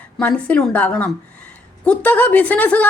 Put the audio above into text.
മനസ്സിലുണ്ടാകണം. കുത്തക ബിസിനസ്സുകാർ.